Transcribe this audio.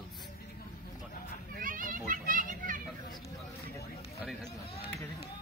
अरे इधर।